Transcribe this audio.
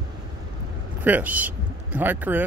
Chris. Hi, Chris.